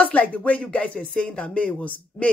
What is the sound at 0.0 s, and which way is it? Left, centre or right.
Speech, left.